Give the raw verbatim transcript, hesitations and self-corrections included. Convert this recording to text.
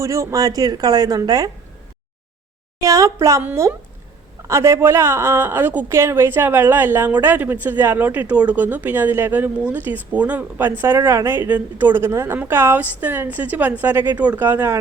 കുരു മാറ്റി കളയുന്നുണ്ട്. ആ പ്ലമ്മും അതേപോലെ അത് കുക്ക് ചെയ്യാൻ ഉപയോഗിച്ച ആ വെള്ളം എല്ലാം കൂടെ ഒരു മിക്സർ ജാറിലോട്ട് ഇട്ട് കൊടുക്കുന്നു. പിന്നെ അതിലേക്ക് ഒരു മൂന്ന് ടീസ്പൂണ് പഞ്ചസാരയോടാണ് ഇട്ട് കൊടുക്കുന്നത്. നമുക്ക് ആവശ്യത്തിനനുസരിച്ച് പഞ്ചസാരയൊക്കെ ഇട്ട് കൊടുക്കാവുന്നതാണ്.